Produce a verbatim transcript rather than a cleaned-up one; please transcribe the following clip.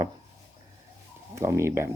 ก็มีแบบ